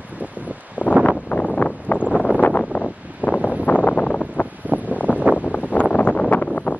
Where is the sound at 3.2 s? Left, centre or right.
Right.